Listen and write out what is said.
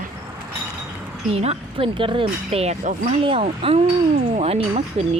นี่เนาะ เพิ่นก็เริ่มแตกออกมาแล้ว เอ้า อันนี้มาขึ้น